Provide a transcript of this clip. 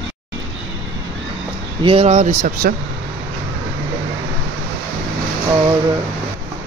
ये रहा रिसेप्शन और।